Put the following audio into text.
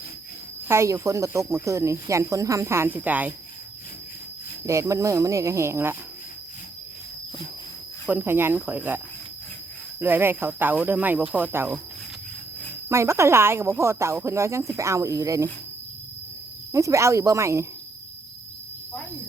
ใครอยู่ฝนบ่ตกเมื่อคืนนี่ยันฝนห้ามทานสิตาย แดดมืดมือมันนี่ก็แห้งละ คนขยันข่อยก็ เลื่อยไม้เขาเตาเด้อไม้บ่พอเตา ไม้บักกะหลายก็บ่พอเตาเพิ่นว่าจังสิไปเอาอีกเลยนี่ ยังสิไปเอาอีกบ่ไม้นี่